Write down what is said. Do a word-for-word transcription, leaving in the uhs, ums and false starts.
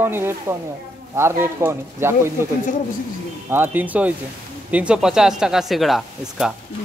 Rate କହନି, আর rate କହନି, ଯା କହିଦିଅ। ହଁ, ତିନିଶହ ହେଇଛି, तीन सौ पचास टका सेकड़ा इसका।